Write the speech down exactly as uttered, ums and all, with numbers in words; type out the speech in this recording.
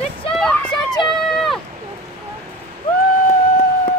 Good job, Cha-Cha! Woo!